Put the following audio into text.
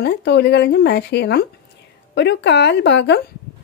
തോല് കളഞ്ഞ് മാഷ് ചെയ്യണം. ഒരു കാൽ ഭാഗം.